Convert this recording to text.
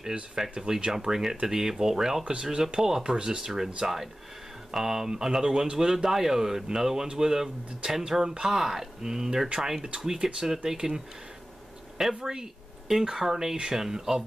is effectively jumpering it to the 8-volt rail because there's a pull-up resistor inside. Another one's with a diode, another one's with a 10-turn pot, and they're trying to tweak it so that they can... Every incarnation of